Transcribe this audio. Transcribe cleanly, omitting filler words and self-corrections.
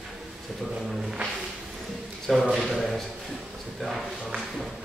Se seuraaviin peleihin sitten auttaa. Mutta